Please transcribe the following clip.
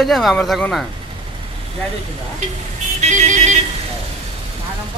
ଆମର ତାକୁ ନା।